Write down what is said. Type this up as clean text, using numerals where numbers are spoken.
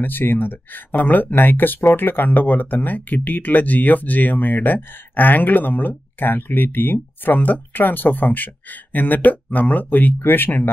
ചെയ്യുന്നത്. നമ്മൾ നൈക്വിസ്റ്റ് പ്ലോട്ടിൽ കണ്ട പോലെ തന്നെ കിട്ടിയിട്ടുള്ള G of J ഒമേഗയുടെ angle നമ്മൾ കാൽക്കുലേറ്റ് ചെയ്യും from the transfer function. എന്നിട്ട് നമ്മൾ ഒരു ഇക്വേഷൻ.